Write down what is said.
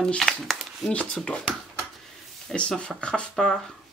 Nicht zu doll. Ist noch verkraftbar.